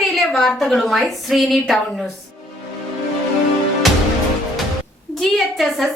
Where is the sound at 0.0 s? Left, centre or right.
Centre.